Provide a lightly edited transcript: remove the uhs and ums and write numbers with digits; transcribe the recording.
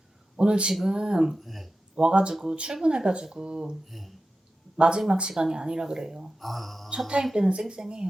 오늘 지금 네. 와가지고 출근해가지고 네. 마지막 시간이 아니라 그래요. 아. 첫 타임 때는 쌩쌩해요.